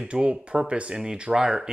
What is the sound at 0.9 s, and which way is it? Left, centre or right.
Speech, centre.